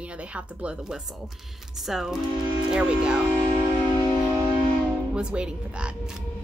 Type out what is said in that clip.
You know, they have to blow the whistle. So there we go. Was waiting for that.